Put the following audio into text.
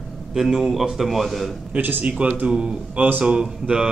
the nu of the model, which is equal to also the